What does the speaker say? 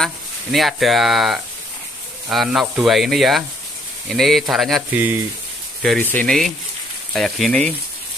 Ini ada nok 2 ini ya. Ini caranya dari sini kayak gini.